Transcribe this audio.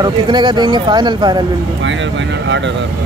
कितने का देंगे फाइनल? फाइनल बिल्कुल फाइनल फाइनल 8,000।